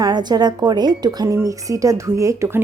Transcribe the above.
নাড়াচাড়া করে একটুখানি মিক্সিটা ধুয়ে একটুখানি।